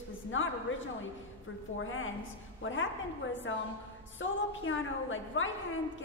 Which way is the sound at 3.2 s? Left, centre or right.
Left.